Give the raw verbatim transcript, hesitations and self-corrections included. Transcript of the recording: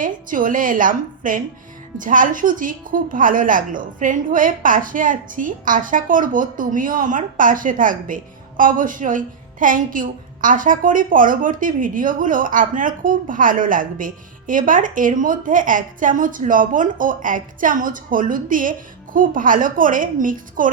চলে এলাম ফ্রেন্ড। ঝাল সুজি খুব ভালো লাগলো। ফ্রেন্ড হয়ে পাশে আছি, আশা করব তুমিও আমার পাশে থাকবে অবশ্যই। Thank you. আশা করি পরবর্তী ভিডিওগুলো আপনার খুব ভালো লাগবে। এবার এর মধ্যে এক চামচ লবণ ও এক চামচ হলুদ দিয়ে খুব ভালো করে মিক্স করে।